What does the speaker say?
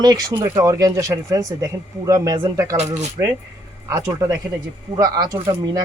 অনেক সুন্দর একটা অর্গ্যানজা শাড়ি ফ্রেন্ডস। দেখেন পুরা ম্যাজেন্টা কালারের উপরে আঁচলটা দেখেন, এই যে পুরো আঁচলটা মিনা